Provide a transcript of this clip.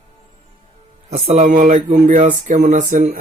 আসসালামু আলাইকুম ভিউয়ার্স, কেমন আছেন?